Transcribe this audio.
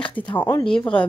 خديتها en livre.